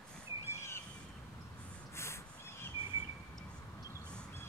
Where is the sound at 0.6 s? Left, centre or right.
Left.